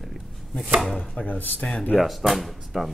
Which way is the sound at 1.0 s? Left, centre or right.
Left.